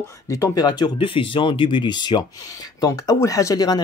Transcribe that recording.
Les températures de fusion, d'ébullition. Donc أول حاجة اللي.